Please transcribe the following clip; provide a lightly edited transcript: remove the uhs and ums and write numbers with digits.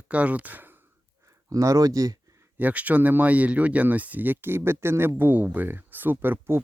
Кажуть в народі, якщо немає людяності, який би ти не був би, супер-пупер.